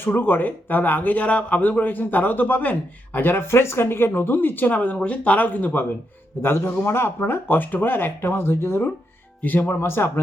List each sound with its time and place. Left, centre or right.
0.0 s speech: left
6.3 s speech: left